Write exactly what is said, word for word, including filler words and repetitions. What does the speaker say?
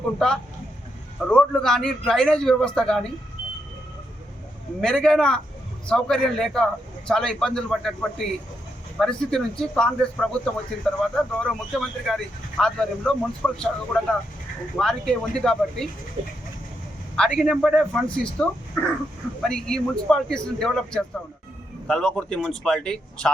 కుంటా రోడ్లు కానీ, డ్రైనేజ్ వ్యవస్థ కానీ మెరుగైన సౌకర్యం లేక చాలా ఇబ్బందులు పడ్డటువంటి పరిస్థితి నుంచి కాంగ్రెస్ ప్రభుత్వం వచ్చిన తర్వాత గౌరవ ముఖ్యమంత్రి గారి ఆధ్వర్యంలో మున్సిపల్ శాఖ కూడా వారికే ఉంది కాబట్టి అడిగినెంబడే ఫండ్స్ ఇస్తూ మరి ఈ మున్సిపాలిటీస్ని డెవలప్ చేస్తూ ఉన్నారు. కల్వకుర్తి మున్సిపాలిటీ.